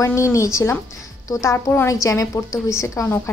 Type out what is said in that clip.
নিয়ে নিয়েছিলাম। তো তারপর অনেক জ্যামে পড়তে হয়েছে, কারণ ওখানে।